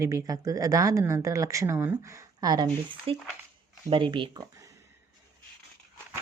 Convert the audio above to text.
ಬರಿಬೇಕಾಗ್ತದೆ. ಅದಾದ ನಂತರ ಲಕ್ಷಣವನ್ನು ಆರಂಭಿಸಿ ಬರಿಬೇಕು.